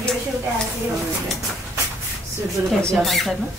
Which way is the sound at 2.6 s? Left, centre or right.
Right.